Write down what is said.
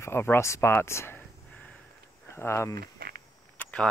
Of rust spots.